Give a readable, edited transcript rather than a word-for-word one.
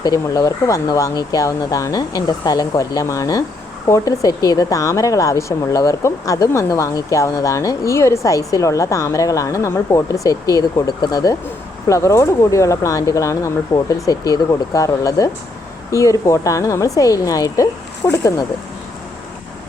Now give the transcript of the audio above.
താല്പര്യമുള്ളവർക്ക് വന്ന് വാങ്ങിക്കാവുന്നതാണ്. എന്റെ സ്ഥലം കൊല്ലമാണ്. പോട്ടിൽ സെറ്റ് ചെയ്ത താമരകൾ ആവശ്യമുള്ളവർക്കും അതും വന്ന് വാങ്ങിക്കാവുന്നതാണ്. ഈ ഒരു സൈസിലുള്ള താമരകളാണ് നമ്മൾ പോട്ടിൽ സെറ്റ് ചെയ്ത് കൊടുക്കുന്നത്. ഫ്ലവറോട് കൂടിയുള്ള പ്ലാന്റുകളാണ് നമ്മൾ പോട്ടിൽ സെറ്റ് ചെയ്ത് കൊടുക്കാറുള്ളത്. ഈ ഒരു പോട്ടാണ് നമ്മൾ സെയിലിനായിട്ട് കൊടുക്കുന്നത്.